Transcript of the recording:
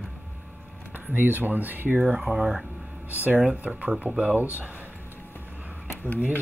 These ones here are Sarinth or Purple Bells. And these